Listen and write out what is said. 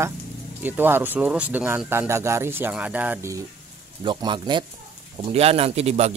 Itu harus lurus dengan tanda garis yang ada di blok magnet. Kemudian nanti di bagian